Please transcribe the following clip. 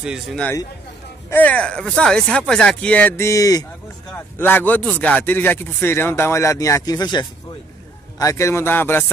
Vocês viram aí. É, pessoal, esse rapaz aqui é de Lagoa dos Gatos. Ele veio aqui pro feirão dar uma olhadinha aqui, não foi, chefe? Foi. Aí quero mandar um abraço.